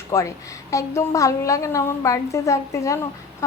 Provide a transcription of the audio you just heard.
করে। একদম ভালো লাগে না আমার বাড়িতে থাকতে, জানো।